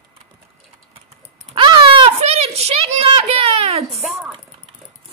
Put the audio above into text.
Ah, für die Chicken Nuggets!